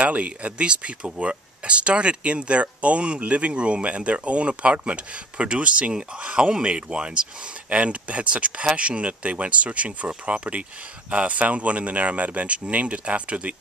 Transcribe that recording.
Valley, these people were started in their own living room and their own apartment, producing homemade wines, and had such passion that they went searching for a property, found one in the Naramata Bench, named it after the